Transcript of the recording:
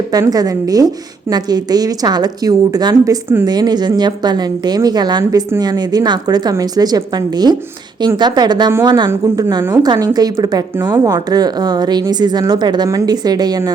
చెప్పాను కదండి, నాకైతే ఇవి చాలా క్యూట్గా అనిపిస్తుంది నిజం చెప్పాలంటే. మీకు ఎలా అనిపిస్తుంది అనేది నాకు కూడా కమెంట్స్లో చెప్పండి. ఇంకా పెడదాము అని అనుకుంటున్నాను, కానీ ఇంకా ఇప్పుడు పెట్టను, వాటర్ రెయినీ సీజన్లో పెడదామని డిసైడ్ అయ్యాను.